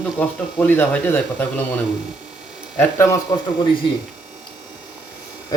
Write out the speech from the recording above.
কষ্ট কলিজা হইতে যায় কথাগুলো মনে বলি। একটা মাস কষ্ট করেছি।